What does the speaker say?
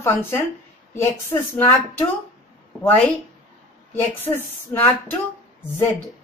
Function x is mapped to y, x is mapped to z.